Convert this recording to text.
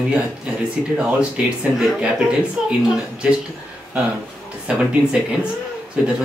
We recited all states and their capitals in just 17 seconds. So that was.